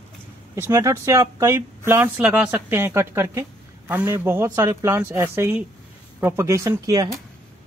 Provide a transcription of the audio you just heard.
इस मेथड से आप कई प्लांट्स लगा सकते हैं कट करके। हमने बहुत सारे प्लांट्स ऐसे ही प्रोपगेशन किया है।